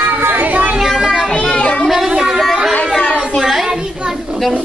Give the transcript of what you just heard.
Por ahí.